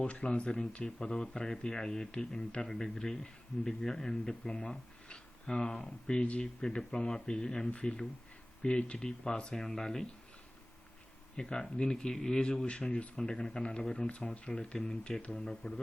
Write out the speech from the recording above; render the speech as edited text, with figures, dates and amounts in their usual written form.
పోస్టులు అనుసరించి 10వ తరగతి, IIT, inter, degree, diploma, PG, diploma, PG, MPhil, PhD pass అయి ఉండాలి. ఇక దీనికి ఏజ్ విషయం చూసుకుంటే కనుక 42 సంవత్సరాలు అయితే మించి అయితే ఉండకూడదు.